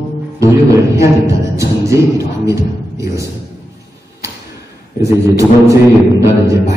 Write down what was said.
노력을 해야 된다는 전제이기도 합니다. 이것은. 그래서 이제 두 번째 문단은 이제.